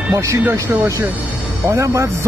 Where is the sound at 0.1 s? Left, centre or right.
Right.